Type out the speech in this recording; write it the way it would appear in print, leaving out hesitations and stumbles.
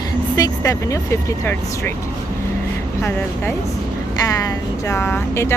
6th Avenue, 53rd Street, Halal Guys. And এটা।